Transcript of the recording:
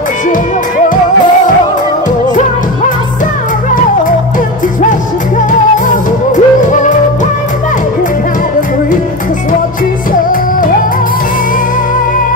Turn my sorrow into treasure gold. You pay me back in kind and reap just what you sow.